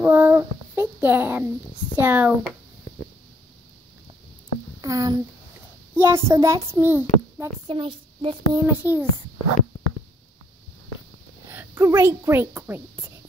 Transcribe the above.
Will fit them. So, yeah, so that's me. That's me and my shoes. Great, great, great.